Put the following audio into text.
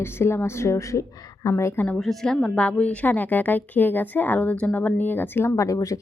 এসেছিলাম আর শ্রেয়সী, আমরা এখানে বসেছিলাম। আর বাবু ঈশান একা একাই খেয়ে গেছে, আর ওদের জন্য আবার নিয়ে গেছিলাম বাড়ি বসে।